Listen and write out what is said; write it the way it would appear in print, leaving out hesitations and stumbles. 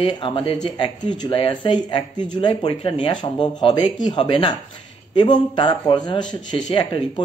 আমাদের যে 31 জুলাই আছে, এই 31 জুলাই পরীক্ষা নেওয়া সম্ভব হবে কি হবে না, এবং তারা পড়াশোনা শেষে একটা রিপোর্ট।